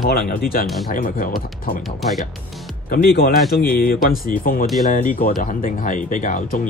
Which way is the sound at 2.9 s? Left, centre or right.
Left.